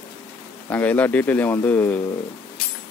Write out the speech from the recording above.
நாங்கள் எல்லா டீட்டெயிலையும் வந்து.